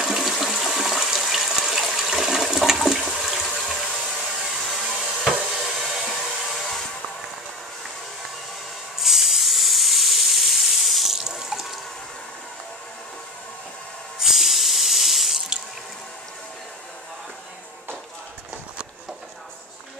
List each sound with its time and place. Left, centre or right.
0.0 s water: centre
3.5 s water: centre
4.4 s hair dryer: centre
4.9 s a sound: centre
5.7 s hair dryer: centre
6.6 s vehicle: centre
9.0 s hiss: centre
14.2 s sink: centre